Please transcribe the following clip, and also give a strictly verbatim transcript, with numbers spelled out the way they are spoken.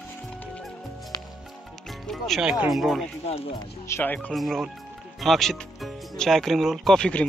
चाय cream roll, चाय cream roll. हाँ अक्षित, चाय cream roll, coffee cream.